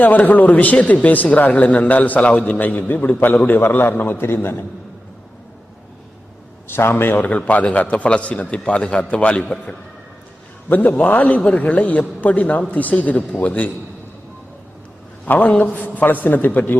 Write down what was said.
அவர்கள் ஒரு விஷயத்தை பேசுகிறார்கள் என்னென்றால், சலாஹுத்தீன் அய்யூபி இப்படி பலருடைய வரலாறு நமக்கு தெரியும் தானே. ஷாமை அவர்கள் பாதுகாத்த, பலஸ்தீனத்தை பாதுகாத்த வாலிபர்கள். இந்த வாலிபர்களை எப்படி நாம் திசை திருப்புவது? அவங்க பலஸ்தீனத்தை பற்றி.